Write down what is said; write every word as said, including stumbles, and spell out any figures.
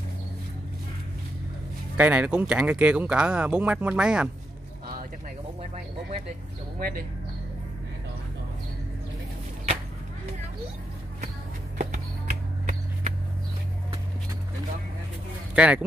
Cây này nó cũng chạng cây kia cũng cỡ bốn mét mấy mấy anh. Ờ chắc này có bốn mét mấy, bốn mét đi, cho bốn mét đi. Cây này cũng.